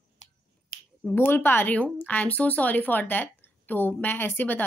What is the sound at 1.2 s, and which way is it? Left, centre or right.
Speech, left.